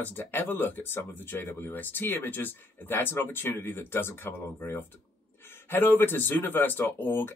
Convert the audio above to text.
To ever look at some of the JWST images, and that's an opportunity that doesn't come along very often. Head over to zooniverse.org